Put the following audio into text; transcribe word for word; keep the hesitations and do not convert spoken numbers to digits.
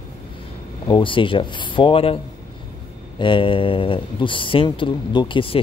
Ou seja, fora é, do centro do Q C.